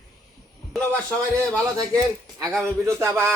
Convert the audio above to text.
ধন্যবাদ সবাই রে, ভালো থাকেন। আগামী ভিডিওতে আবার।